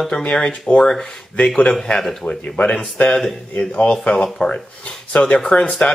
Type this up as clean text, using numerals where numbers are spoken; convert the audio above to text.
Or marriage, or they could have had it with you, but instead it all fell apart. So their current status.